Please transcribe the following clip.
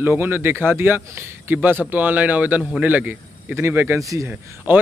लोगों ने दिखा दिया कि बस अब तो ऑनलाइन आवेदन होने लगे, इतनी वैकेंसी है। और।